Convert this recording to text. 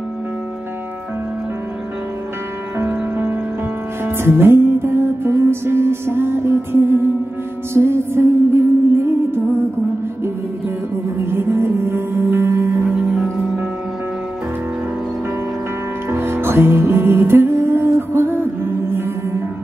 最美的不是下雨天，是曾与你躲过雨的屋檐。回忆的画面。